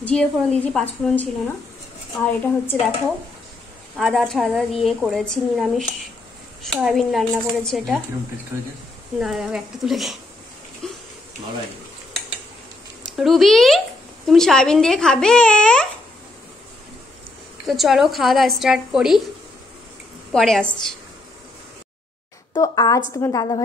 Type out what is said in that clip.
জিরে ফোড়ন দিয়েছি, পাঁচ ফোড়ন ছিল না। আর এটা হচ্ছে দেখো আদা ঠাদা দিয়ে করেছি, নিরামিষ সয়াবিন রান্না করেছি। এটা না দেখো একটা তুলে। রুবি তুমি সয়াবিন দিয়ে খাবে? তো চলো খাওয়া দাওয়া স্টার্ট করি, পরে আসছি। তো আজ তোমার দাদাভাই।